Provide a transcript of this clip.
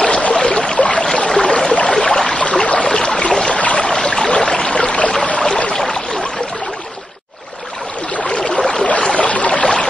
(no speech)